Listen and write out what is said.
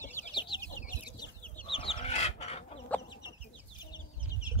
(no speech)